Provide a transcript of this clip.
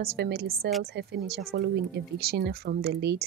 Family sells her furniture following eviction from the late.